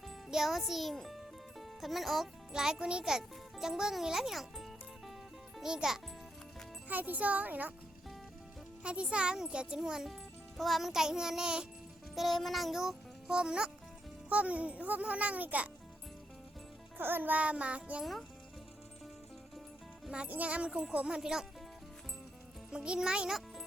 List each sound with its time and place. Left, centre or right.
0.3 s a child's voice: centre
1.0 s music: centre
2.5 s a child's voice: centre
6.8 s a child's voice: right
8.8 s a child's voice: right
10.6 s a child's voice: centre
12.1 s music: centre
13.3 s a child's voice: centre
14.3 s a child's voice: right
17.0 s a child's voice: right
17.4 s a child's voice: right
20.2 s a child's voice: right
21.2 s a child's voice: centre
22.7 s a child's voice: centre